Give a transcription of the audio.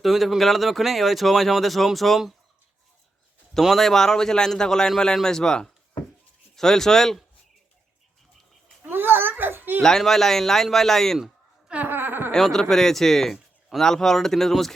তুমি দেখুন গেল না তুমি এক্ষুনি। এবারে সোম আছে আমাদের, সোম সোম। তোমাদের বারবার বলছে লাইন থাকো, line by line আসবা। Sohel Sohel, line by line, line by line. এইমাত্র পেরে গেছে। আমাদের আলফা অলরেডি তিনটে তরমুজ।